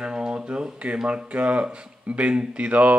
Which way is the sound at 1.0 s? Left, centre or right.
Right.